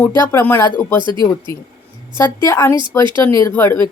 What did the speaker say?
मोठ्या प्रमाणात उपस्थिती होती. सत्य आणि स्पष्ट, निर्भळ.